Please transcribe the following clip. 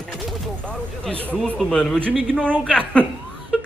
Que susto, mano. Meu time ignorou o cara.